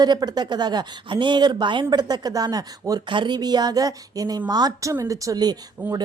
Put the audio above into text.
ஆச்சரியப்படத்தக்கதாக, அநேகர் பயன்படத்தக்கதான ஒரு கருவியாக என்னை மாற்றும் என்று சொல்லி உங்களுடைய.